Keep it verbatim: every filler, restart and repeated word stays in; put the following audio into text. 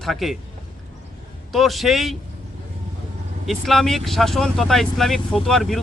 থাকে, তো সেই ইসলামিক শাসন তথা ইসলামিক ফতোয়ার বিরুদ্ধে।